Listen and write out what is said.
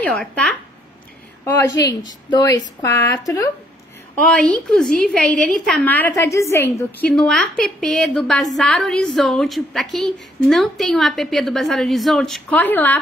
Maior, tá? Ó, gente, 2, 4. Ó, inclusive a Irene Tamara tá dizendo que no app do Bazar Horizonte, pra quem não tem o app do Bazar Horizonte, corre lá.